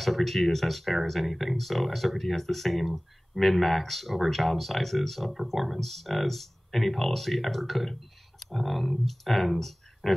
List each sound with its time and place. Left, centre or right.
0.0 s speech: centre